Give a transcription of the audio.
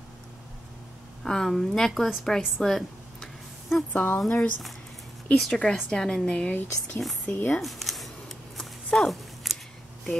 Necklace, bracelet. That's all. And there's Easter grass down in there. You just can't see it. So, there.